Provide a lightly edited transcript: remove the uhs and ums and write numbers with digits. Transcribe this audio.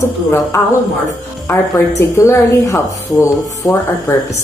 Plural allomorph are particularly helpful for our purposes.